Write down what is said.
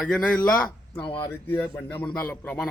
ಹಾಗೇನೇ ಇಲ್ಲ. ನಾವು ಆ ರೀತಿಯ ಬಂಡೆಮ್ಮನ ಮೇಲೆ ಪ್ರಮಾಣ.